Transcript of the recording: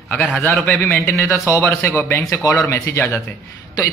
अगर 1000 रुपये भी मेंटेन रहता, 100 बार उससे बैंक से कॉल और मैसेज आ जाते। तो।